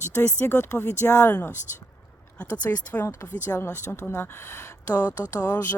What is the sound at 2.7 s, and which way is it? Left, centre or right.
Speech, left.